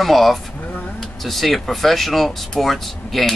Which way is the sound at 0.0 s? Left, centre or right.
Centre.